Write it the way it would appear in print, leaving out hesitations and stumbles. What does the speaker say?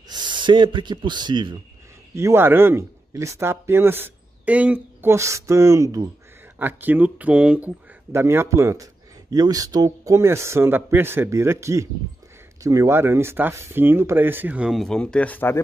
Sempre que possível. E o arame, ele está apenas encostando aqui no tronco da minha planta. E eu estou começando a perceber aqui que o meu arame está fino para esse ramo. Vamos testar depois.